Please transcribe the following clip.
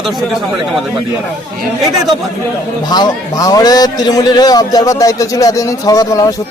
আদর্শকে সামনে রেখে আমাদের পার্টি করে। এটাই তফাৎ। ভাঙড়ে তৃণমূলের অবজারভার দায়িত্ব ছিল এতদিন শওকত মোল্লা। আমরা।